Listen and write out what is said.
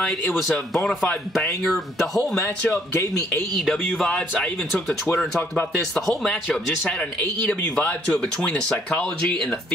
It was a bona fide banger. The whole matchup gave me AEW vibes. I even took to Twitter and talked about this. The whole matchup just had an AEW vibe to it between the psychology and the